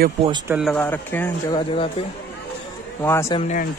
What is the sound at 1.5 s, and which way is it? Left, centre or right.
Speech, left.